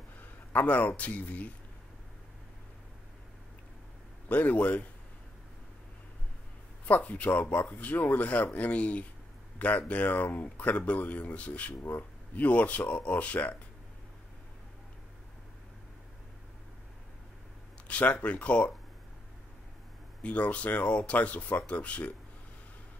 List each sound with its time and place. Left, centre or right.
0.5 s speech: left
4.3 s speech: left
6.9 s speech: left
17.8 s speech: left
20.2 s speech: left